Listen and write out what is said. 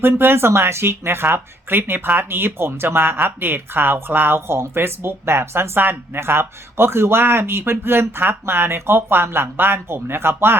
เพื่อนๆสมาชิกนะครับ คลิปใน part นี้ผมจะมาอัปเดตข่าวคราวของ Facebook แบบสั้นๆนะครับ ก็คือว่ามีเพื่อนๆทักมาในข้อความหลังบ้านผมนะครับว่า